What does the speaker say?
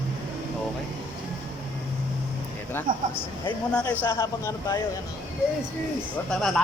Okay. Ito na. Hi muna kayo sa habang ano tayo. Yan, oh. Peace, peace. Oh, tara.